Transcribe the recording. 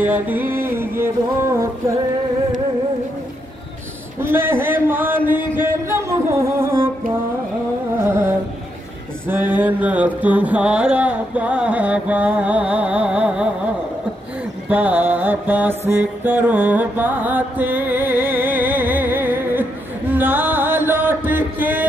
अली ये रोकर मेहमान के लम्हों का, ज़ैनब तुम्हारा बाबा, बाबा से करो बातें ना लौट के।